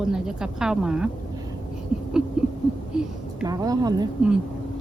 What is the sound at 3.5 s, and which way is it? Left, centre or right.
Speech, centre.